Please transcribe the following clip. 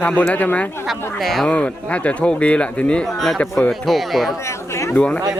ทำบุญแล้วใช่ไหม ทำบุญแล้ว เออน่าจะโชคดีแหละทีนี้น่าจะเปิดโชคเปิดดวงแล้ว